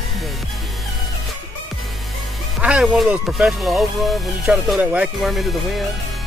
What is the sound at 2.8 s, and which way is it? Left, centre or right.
Speech, centre.